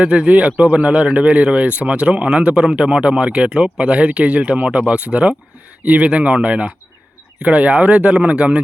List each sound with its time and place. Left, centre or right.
0.0 s a man's voice: right